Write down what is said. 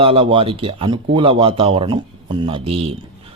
వారికి అనుకూల వాతావరణం ఉన్నది.